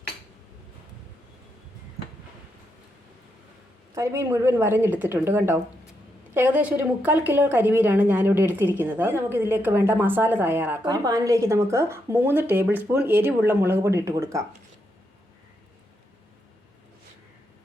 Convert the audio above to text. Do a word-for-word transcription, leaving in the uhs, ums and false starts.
കരിമീൻ മുഴുവൻ വരഞ്ഞെടുത്തിട്ടുണ്ട് കണ്ടോ. ഏകദേശം ഒരു മുക്കാൽ കിലോ കരിമീനാണ് ഞാനിവിടെ എടുത്തിരിക്കുന്നത്. നമുക്കിതിലേക്ക് വേണ്ട മസാല തയ്യാറാക്കാം. ഒരു പാനിലേക്ക് നമുക്ക് മൂന്ന് ടേബിൾ സ്പൂൺ എരിവുള്ള മുളക് പൊടി ഇട്ട് കൊടുക്കാം.